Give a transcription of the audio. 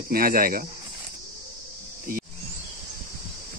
में आ जाएगा।